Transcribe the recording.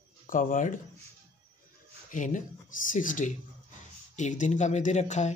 covered in 6 day. एक दिन का हमें दे रखा है।